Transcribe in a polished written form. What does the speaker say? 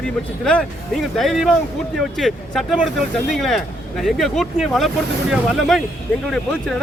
பட்சத்தில் நீங்கள் தைரியமாக உங்க கூட்டணியை வச்சு சட்டமன்றத்தில் சந்திங்களேன். நான் எங்க கூட்டணியை வளப்படுத்தக்கூடிய வல்லமை எங்களுடைய பொதுச் செயலாளர்.